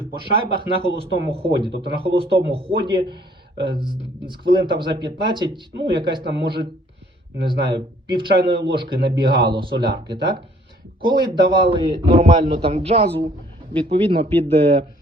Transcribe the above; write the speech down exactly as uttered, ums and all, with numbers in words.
По шайбах на холостому ході. Тобто на холостому ході е, з- з хвилин там за п'ятнадцять, ну, якась там, може, не знаю, пів чайної ложки набігало солярки, так? Коли давали нормально там джазу, відповідно, під е,